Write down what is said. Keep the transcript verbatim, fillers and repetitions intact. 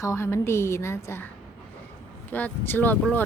เขาให้มันดีนะจ๊ะ ว่าสิรอดบ่รอด。